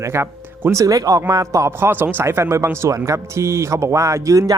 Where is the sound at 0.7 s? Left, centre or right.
Right.